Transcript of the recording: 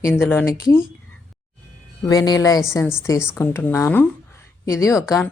ఇందులోనికి vanilla essence తీసుకుంటున్నాను. ఇది ఒక